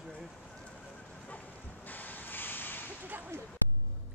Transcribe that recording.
Picture that one.